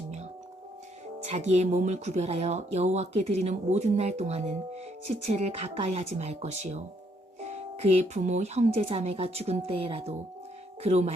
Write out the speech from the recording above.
자기의 몸을 구별하여 여호와께 드리는 모든 날 동안은 시체를 가까이 하지 말 것이요. 그의 부모 형제 자매가 죽은 때에라도 그로